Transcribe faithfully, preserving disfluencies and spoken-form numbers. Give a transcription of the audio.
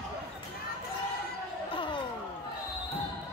Oh!